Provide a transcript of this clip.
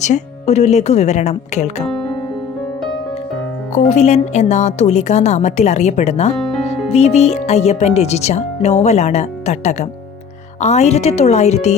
ഒരു ലഘുവിവരണം കേൾക്കാം. കോവിലൻ എന്ന തൂലികാനാമത്തിൽ അറിയപ്പെടുന്ന വി അയ്യപ്പൻ രചിച്ച നോവലാണ് തട്ടകം. 1900.